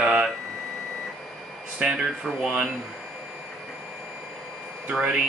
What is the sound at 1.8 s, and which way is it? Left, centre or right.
Speech, centre.